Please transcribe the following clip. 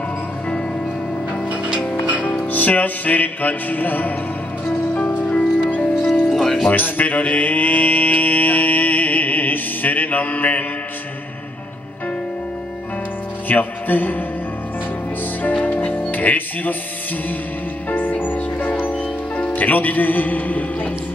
Se acerca ya, lo esperaré serenamente. Ya ves que he sido así, te lo diré.